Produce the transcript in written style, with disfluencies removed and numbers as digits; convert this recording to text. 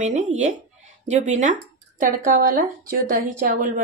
मैंने ये जो बिना तड़का वाला जो दही चावल।